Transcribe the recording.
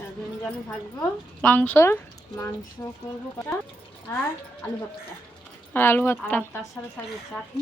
ভেন্ডি আলু ভাজবো, মাংস মাংস করবো কটা, আর আলু ভর্তা। আর আলু ভর্তা। আর তার সাথে থাকবে চাটনি।